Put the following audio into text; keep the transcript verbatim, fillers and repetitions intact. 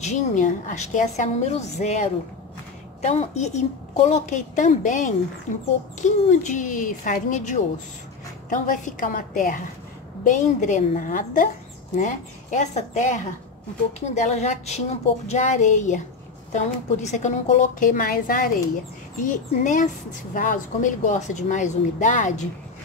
Acho que essa é a número zero. Então, e, e coloquei também um pouquinho de farinha de osso. Então, vai ficar uma terra bem drenada, né? Essa terra, um pouquinho dela já tinha um pouco de areia. Então, por isso é que eu não coloquei mais areia. E nesse vaso, como ele gosta de mais umidade,